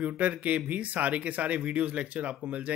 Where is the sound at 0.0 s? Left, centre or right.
Right.